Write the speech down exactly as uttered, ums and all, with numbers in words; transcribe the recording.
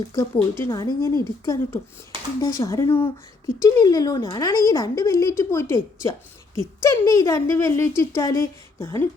ഒക്കെ പോയിട്ട് ഞാനിങ്ങനെ ഇരിക്കുകയാണ് കേട്ടോ. എന്താ ഷാടനോ കിട്ടുന്നില്ലല്ലോ. ഞാനാണെങ്കിൽ രണ്ട് വെല്ലേറ്റ് പോയിട്ട് എച്ച കിട്ടന്നെ ഈ രണ്ട് വെല്ലേറ്റ് ഇട്ടാൽ ഞാൻ.